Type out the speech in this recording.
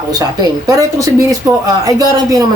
Usapin. Pero itong si Bilis po, ay guarantee naman.